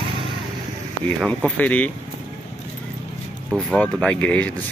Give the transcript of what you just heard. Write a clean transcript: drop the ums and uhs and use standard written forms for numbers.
E vamos conferir por volta da igreja do